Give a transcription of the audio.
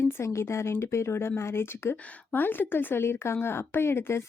சங்கீதா ரெண்டு பேரோட மேரேஜுக்கு வாழ்த்துக்கள் சொல்லியிருக்காங்க. அப்போ எடுத்த.